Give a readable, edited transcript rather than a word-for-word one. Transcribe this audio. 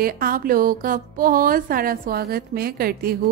आप लोगों का बहुत सारा स्वागत मैं करती हूँ।